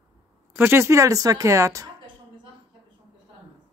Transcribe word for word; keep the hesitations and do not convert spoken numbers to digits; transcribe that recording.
Du verstehst wieder alles verkehrt. Ich hab ja schon gesagt, ich habe ja schon verstanden.